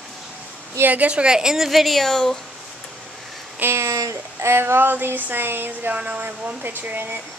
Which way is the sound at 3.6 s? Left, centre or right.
Right.